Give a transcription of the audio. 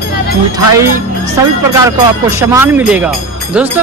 मिठाई, सभी प्रकार का आपको सामान मिलेगा। दोस्तों।